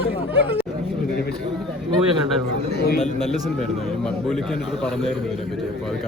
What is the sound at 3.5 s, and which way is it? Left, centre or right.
A man's voice, centre.